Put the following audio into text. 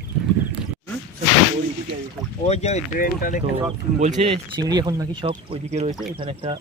ওই যে ড্রেনটা তো বলছে চিংড়ি এখন নাকি সব ওইদিকে রয়েছে, এখানে একটা।